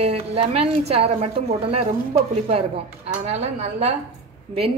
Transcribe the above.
Lemon சாறை மட்டும் போட்டோன்னா ரொம்ப புளிப்பாக இருக்கும். அதனால் நல்லா.